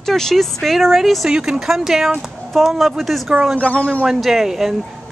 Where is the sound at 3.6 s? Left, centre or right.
Left.